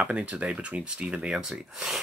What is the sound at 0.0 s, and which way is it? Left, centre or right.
Speech, right.